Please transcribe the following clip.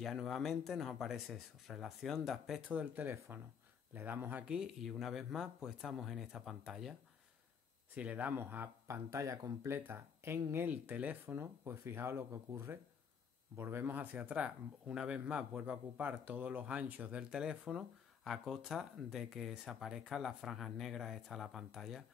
Ya nuevamente nos aparece eso, relación de aspecto del teléfono. Le damos aquí y una vez más pues estamos en esta pantalla. Si le damos a pantalla completa en el teléfono, pues fijaos lo que ocurre. Volvemos hacia atrás. Una vez más vuelve a ocupar todos los anchos del teléfono a costa de que se aparezcan las franjas negras esta la pantalla.